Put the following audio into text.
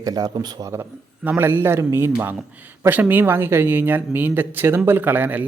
എല്ലാവർക്കും സ്വാഗതം. നമ്മളെല്ലാവരും മീൻ വാങ്ങും. പക്ഷേ മീൻ വാങ്ങിക്കഴിഞ്ഞ് കഴിഞ്ഞാൽ മീനിന്റെ ചെതുമ്പൽ കളയാൻ.